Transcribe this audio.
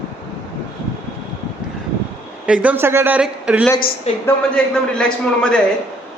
एकदम सगळे direct relax, एकदम म्हणजे एकदम रिलॅक्स मोडमध्ये आहे.